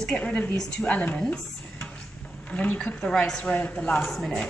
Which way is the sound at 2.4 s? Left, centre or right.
Left.